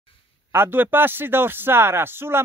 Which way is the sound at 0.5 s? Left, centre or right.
Right.